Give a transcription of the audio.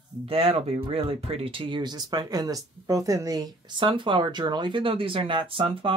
That'll be really pretty to use, especially in this, both in the sunflower journal, even though these are not